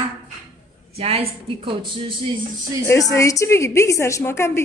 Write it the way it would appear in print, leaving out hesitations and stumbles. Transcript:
来一口吃，试一试啊。 چی بگی؟ بگی سرش محکم بگی.